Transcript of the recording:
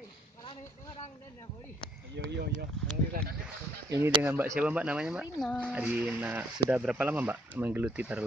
Ini dengan Mbak siapa Mbak namanya Mbak? Rina. Rina. Sudah berapa lama Mbak menggeluti?